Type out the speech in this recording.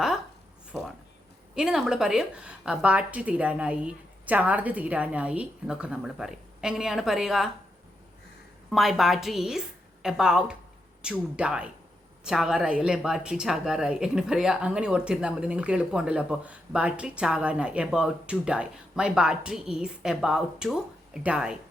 Phone. ഇനി നമ്മൾ പറയും ബാറ്ററി തീരാനായി, ചാർജ് തീരാനായി എന്നൊക്കെ നമ്മൾ പറയും. എങ്ങനെയാണ് പറയുക? My battery is about to die. ചാകാറായി അല്ലേ? ബാറ്ററി ചാകാറായി. എങ്ങനെ പറയുക? അങ്ങനെ ഓർത്തിരുന്നാൽ മതി, നിങ്ങൾക്ക് എളുപ്പമുണ്ടല്ലോ. അപ്പോൾ battery ചാകാനായി, about to die. My battery is about to die.